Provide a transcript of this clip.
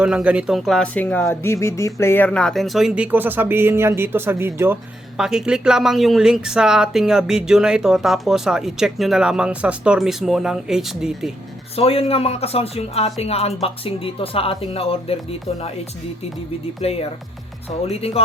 Ng ganitong klaseng DVD player natin. So hindi ko sasabihin yan dito sa video. Paki-click lamang yung link sa ating video na ito, tapos i-check nyo na lamang sa store mismo ng HDT. So yun nga mga kasounds, yung ating unboxing dito sa ating na-order dito na HDT DVD player. So ulitin ko.